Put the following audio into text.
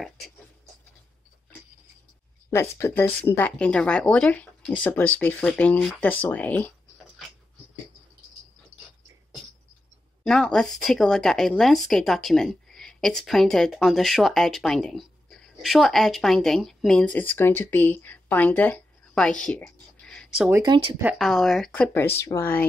Let's put this back in the right order. It's supposed to be flipping this way. Now let's take a look at a landscape document. It's printed on the short edge binding. Short edge binding means it's going to be binded right here. So we're going to put our clippers right